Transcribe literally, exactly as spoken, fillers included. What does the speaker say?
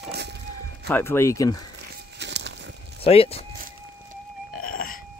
Hopefully you can see it.